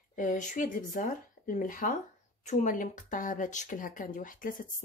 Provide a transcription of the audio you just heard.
شوية د البزار، الملحة، الثومه اللي مقطعها بهذا الشكل هكا، عندي واحد 3.